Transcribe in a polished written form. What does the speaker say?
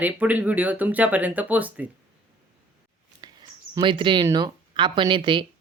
पुढील व्हिडिओ तुमच्यापर्यंत पोहोचतील. मैत्रिणींनो, आपण येथे.